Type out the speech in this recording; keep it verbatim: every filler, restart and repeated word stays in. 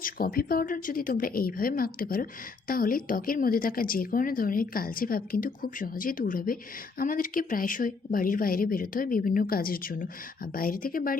Coffee powder যদি তোমরা এইভাবে মাখতে পারো, তাহলে ত্বকের মধ্যে থাকা যে কোনো ধরনের কালচে ভাব কিন্তু খুব সহজেই দূর হবে। আমাদেরকে প্রায়শই বাড়ির বাইরে বেরোতে হয় বিভিন্ন কাজের জন্য, আর বাইরে থেকে বাড়ি।